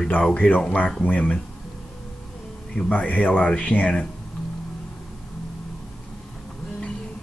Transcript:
Dog. He don't like women. He'll bite hell out of Shannon.